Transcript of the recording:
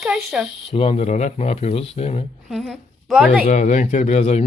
Arkadaşlar. Sulandırarak ne yapıyoruz, değil mi? Bu arada Biraz daha renkler biraz daha.